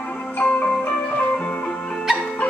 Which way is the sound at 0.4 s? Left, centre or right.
Left.